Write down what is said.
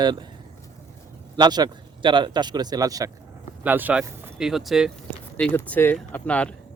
লাল শাক চারা চাষ করেছে, লাল শাক, লাল শাক। এই হচ্ছে আপনার।